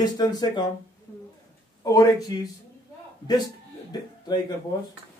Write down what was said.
Distance से कम। और एक चीज, ट्राई कर पॉज।